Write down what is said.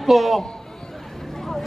Ko.